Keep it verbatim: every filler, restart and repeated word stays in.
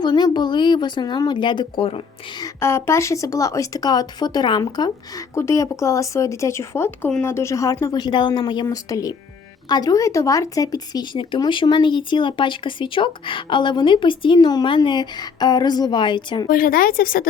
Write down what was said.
Вони були в основному для декору. Е, Перше, це була ось така от фоторамка, куди я поклала свою дитячу фотку, вона дуже гарно виглядала на моєму столі. А другий товар — це підсвічник, тому що в мене є ціла пачка свічок, але вони постійно у мене е, розливаються. Виглядає це все.